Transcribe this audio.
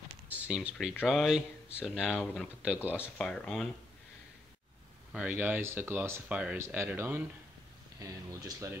Seems pretty dry, so now we're gonna put the glossifier on. Alright guys, the glossifier is added on, and we'll just let it